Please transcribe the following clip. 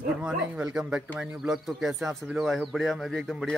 Good morning, welcome back to my new blog. तो कैसे हैं आप सभी लोग? I hope बढ़िया, मैं भी एकदम बढ़िया।